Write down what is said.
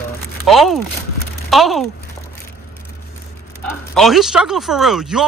Oh, oh. Oh, he's struggling for real. You